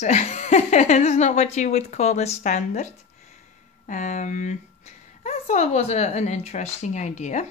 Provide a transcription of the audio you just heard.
It's not what you would call a standard. I thought it was an interesting idea.